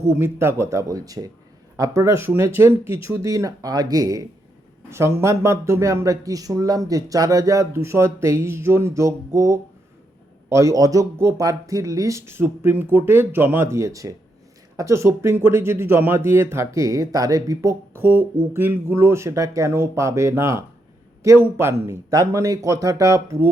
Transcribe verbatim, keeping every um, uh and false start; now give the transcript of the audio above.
মিথ্যা কথা বলছে। আপনারা শুনেছেন কিছুদিন আগে সংবাদ মাধ্যমে আমরা কি শুনলাম যে চার হাজার দুশো তেইশ জন যোগ্য ওই অযোগ্য প্রার্থীর লিস্ট সুপ্রিম কোর্টে জমা দিয়েছে। আচ্ছা, সুপ্রিম কোর্টে যদি জমা দিয়ে থাকে তাহলে বিপক্ষ উকিলগুলো সেটা কেন পাবে না? কেউ পাননি। তার মানে কথাটা পুরো।